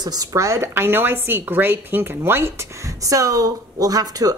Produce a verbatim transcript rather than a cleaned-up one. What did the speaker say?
Of spread. I know I see gray, pink, and white, so we'll have to